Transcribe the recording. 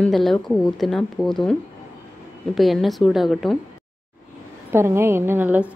இந்த அளவுக்கு ஊற்றுனா போதும். இப்போ எண்ணெய் சூடாகட்டும். பாருங்கள், எண்ணெய் நல்லா